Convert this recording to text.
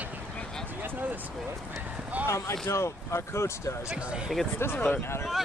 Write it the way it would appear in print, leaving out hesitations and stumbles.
Do you guys know the score? I don't. Our coach does. I think it's It doesn't really matter.